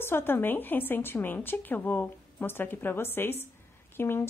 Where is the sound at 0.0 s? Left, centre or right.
Left.